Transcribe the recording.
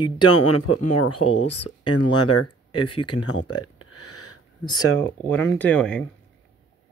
You don't want to put more holes in leather if you can help it. So what I'm doing